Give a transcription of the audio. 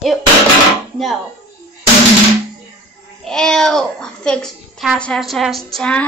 Ew. No. Ew. Fix. Test, test, test, test.